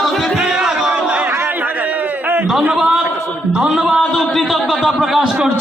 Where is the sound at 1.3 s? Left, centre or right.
Right.